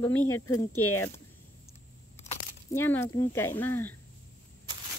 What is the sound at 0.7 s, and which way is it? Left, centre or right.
Speech, left.